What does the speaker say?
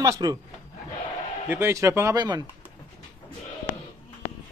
Mas Bro. DPI Jrabang apik, Man.